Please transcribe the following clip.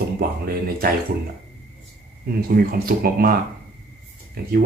สมหวังเลยในใจคุณอ่ะ คุณมีความสุขมากๆอย่างที่